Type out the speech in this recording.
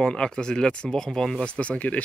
Akt. Also die letzten Wochen waren, was das angeht, echt.